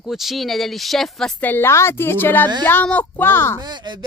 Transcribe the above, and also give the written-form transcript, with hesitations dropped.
Cucine degli chef stellati e ce l'abbiamo qua. Gourmet ed